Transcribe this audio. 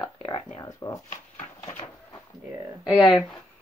Up here right now as well. Yeah. Okay.